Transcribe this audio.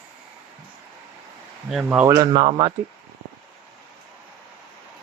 Ayan, maulan mga kamatik.